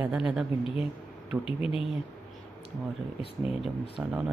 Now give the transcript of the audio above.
अलहदा भिंडी है, टूटी भी नहीं है। और इसमें जो मसाला होना।